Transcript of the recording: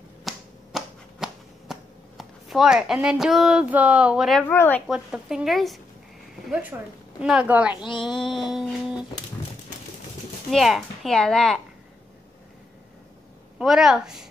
Fart. And then do the whatever, like with the fingers. Which one? No, go like. Yeah, that. What else?